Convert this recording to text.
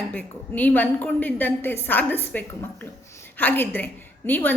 ಆಗಬೇಕು, ನೀವು ಅಂದ್ಕೊಂಡಿದ್ದಂತೆ ಸಾಧಿಸಬೇಕು ಮಕ್ಕಳು. ಹಾಗಿದ್ದರೆ ನೀವು.